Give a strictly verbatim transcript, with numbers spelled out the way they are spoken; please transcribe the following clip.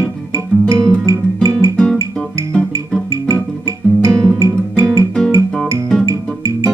(no speech)